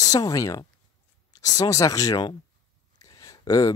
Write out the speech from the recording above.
Sans rien, sans argent.